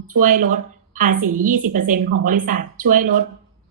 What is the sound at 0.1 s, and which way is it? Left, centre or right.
A woman's voice, right.